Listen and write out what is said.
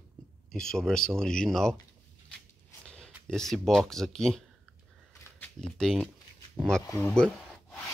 Em sua versão original. Esse box aqui, ele tem uma cuba.